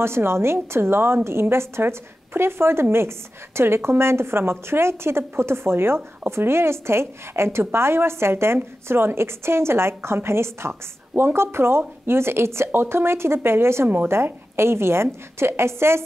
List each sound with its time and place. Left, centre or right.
0.0 s speech: right